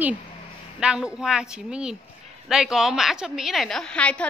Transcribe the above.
Đang nụ hoa 90.000. Đây có mã cho Mỹ này nữa, hai thân.